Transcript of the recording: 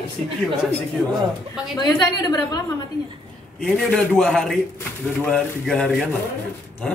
CQ, CQ. Bang Eza, ini udah berapa lama matinya? Ini udah 2 hari, udah 2 hari, 3 harian lah. Hah?